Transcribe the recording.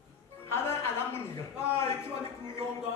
Habe aramuniga. Ikiwa ni kumnyonga.